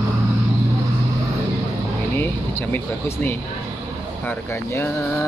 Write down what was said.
Ini dijamin bagus nih. Harganya